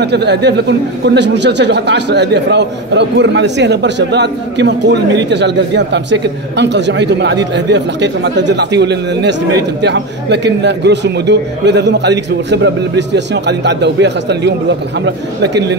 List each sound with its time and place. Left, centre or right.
0.0 s speech: right